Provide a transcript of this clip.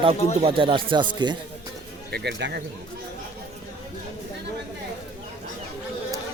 তাও কিন্তু বাজারে আসছে আজকে।